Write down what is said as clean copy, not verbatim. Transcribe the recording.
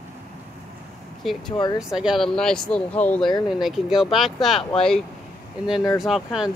Cute tortoise. I got a nice little hole there, and then they can go back that way. And then there's all kinds.